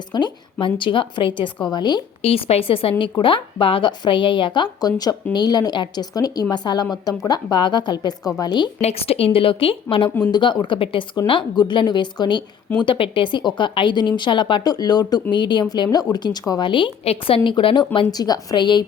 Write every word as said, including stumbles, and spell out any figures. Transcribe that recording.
చేసుకొని మంచిగా ఫ్రై చేసుకోవాలి. ఈ స్పైసెస్ అన్నీ కూడా బాగా ఫ్రై అయ్యాక కొంచెం నీళ్లను యాడ్ చేసుకొని ఈ మసాలా మొత్తం కూడా బాగా కలిపేసుకోవాలి. నెక్స్ట్ ఇందులోకి మనం ముందుగా ఉడకబెట్టేసుకున్న గుడ్లను వేసుకొని మూత పెట్టేసి ఒక ఐదు నిమిషాల పాటు లో టు మీడియం ఫ్లేమ్లో ఉడికించుకోవాలి. ఎగ్స్ అన్ని కూడాను మంచిగా ఫ్రై.